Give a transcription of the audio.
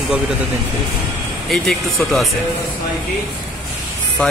গভীরতা 3 ফিট। এইটা একটু ছোট আছে। 6 ফিট। 6।